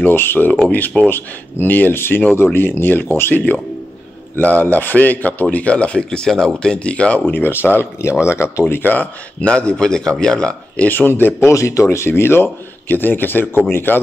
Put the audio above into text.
Los obispos, ni el sínodo, ni el concilio. La fe católica, la fe cristiana auténtica, universal, llamada católica, nadie puede cambiarla. Es un depósito recibido que tiene que ser comunicado.